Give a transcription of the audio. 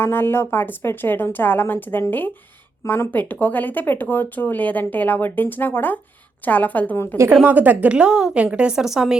దానాల్లో participate చేయడం చాలా మంచిదండి. మనం పెట్టుకోగలిగితే పెట్టుకోవచ్చు, లేదంటే ఇలా వడ్డించినా కూడా చాలా ఫలితం ఉంటుంది. ఇక్కడ మాకు దగ్గరలో వెంకటేశ్వర స్వామి.